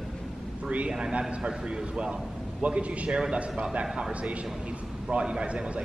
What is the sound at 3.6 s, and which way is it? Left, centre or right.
Speech, right.